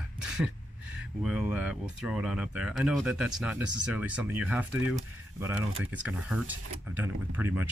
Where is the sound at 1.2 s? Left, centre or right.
Centre.